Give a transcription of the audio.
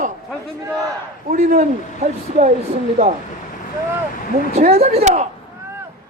찬성입니다. 우리는 할 수가 있습니다. 뭉쳐야 됩니다.